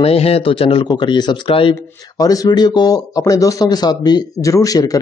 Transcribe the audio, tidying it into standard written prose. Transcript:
नए हैं तो चैनल को करिए सब्सक्राइब और इस वीडियो को अपने दोस्तों के साथ भी जरूर शेयर करें।